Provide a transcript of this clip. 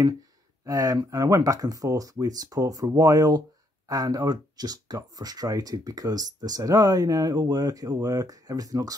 And I went back and forth with support for a while, and I just got frustrated because they said, oh, you know, it'll work, it'll work, everything looks